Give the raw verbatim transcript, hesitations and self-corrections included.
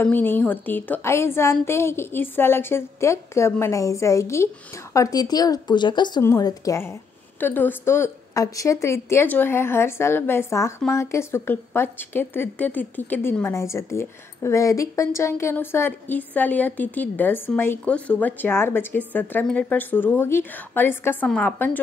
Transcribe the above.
कमी नहीं होती। तो आइए जानते हैं कि इस साल अक्षय तृतीया कब मनाई जाएगी और तिथि और पूजा का शुभ मुहूर्त क्या है। तो दोस्तों, अक्षय तृतीया जो है हर साल वैशाख माह के शुक्ल पक्ष के तृतीया तिथि के दिन मनाई जाती है। वैदिक पंचांग के अनुसार इस साल यह तिथि दस मई को सुबह चार बज के सत्रह मिनट पर शुरू होगी और इसका समापन जो।